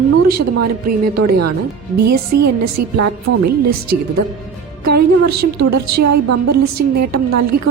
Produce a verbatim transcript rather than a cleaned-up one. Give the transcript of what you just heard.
തൊണ്ണൂറ് ശതമാനം പ്രീമിയത്തോടെയാണ് B S E N S E പ്ലാറ്റ്ഫോമിൽ ലിസ്റ്റ് ചെയ്തത്. കഴിഞ്ഞ വർഷം തുടർച്ചയായി ബമ്പർ ലിസ്റ്റിംഗ് നേട്ടം നൽകിക്കൊണ്ട്.